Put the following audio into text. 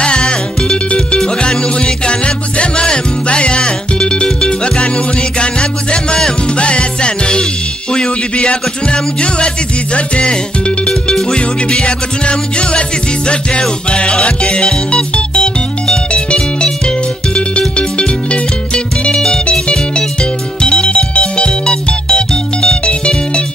Wakanungunika na kusema we mbaya, wakanungunika na kusema we mbaya sana. Huyu bibi yako tunamjua sisi zote, huyu bibi yako tunamjua sisi zote ubaya wake.